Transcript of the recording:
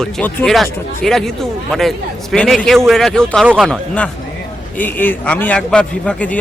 হচ্ছে। এরা প্রচুর নষ্ট হচ্ছে। এরা কিন্তু মানে স্পেনে কেউ, এরা কেউ তারকা নয়। না, এই আমি একবার ফিফাকে।